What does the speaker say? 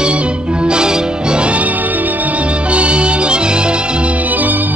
(no speech)